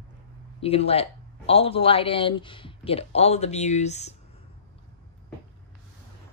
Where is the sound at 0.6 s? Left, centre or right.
Centre.